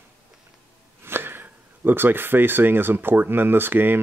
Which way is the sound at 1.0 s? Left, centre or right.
Right.